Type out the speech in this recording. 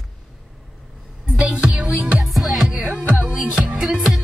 They hear we got swagger, but we kick 'em to